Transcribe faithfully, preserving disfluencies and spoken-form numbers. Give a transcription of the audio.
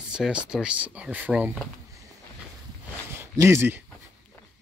Ancestors are from. Lizzie.